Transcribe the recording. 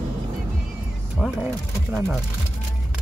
What hair? Look at my mouth.